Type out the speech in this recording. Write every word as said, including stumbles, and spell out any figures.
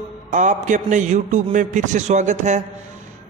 आपके अपने यूट्यूब में फिर से स्वागत है।